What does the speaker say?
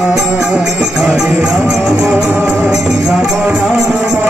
Hare Rama, Rama Rama.